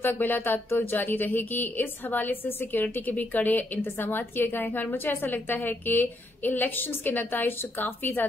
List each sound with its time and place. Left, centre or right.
0.0 s a woman's voice: left